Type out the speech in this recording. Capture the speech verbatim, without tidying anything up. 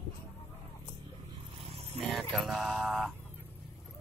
Ini adalah.